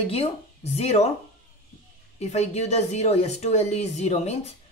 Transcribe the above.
Give 0, if I give the 0, S2 value is 0 means